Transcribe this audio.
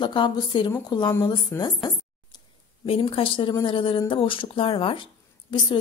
Mutlaka bu serumu kullanmalısınız. Benim kaşlarımın aralarında boşluklar var. Bir süre